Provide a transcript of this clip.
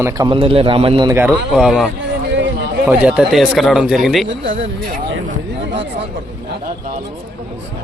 మన కమ్మలపల్లి రామాంజన్ గారు ఓ జత అయితే వేసుకురావడం జరిగింది.